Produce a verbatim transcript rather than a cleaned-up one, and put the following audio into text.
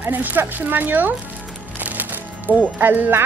An instruction manual, or a